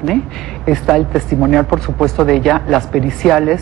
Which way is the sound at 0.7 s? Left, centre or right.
Centre.